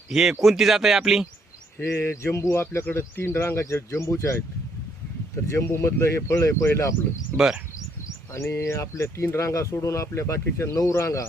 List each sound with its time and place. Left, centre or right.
0.1 s speech: centre
1.8 s speech: left
5.5 s speech: left
7.3 s speech: centre
8.3 s speech: left